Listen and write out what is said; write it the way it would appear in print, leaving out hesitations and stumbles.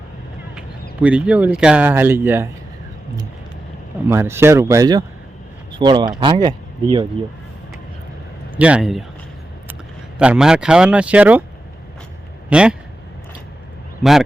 પૂરી ગયો ઉલકા હાલી ગયા. અમારે શેરુભાઈ જો છોડવા ભાંગે દિયો દિયો. જ્યાં રહ્યો તાર માર ખાવાનો શેરો? હે, માર.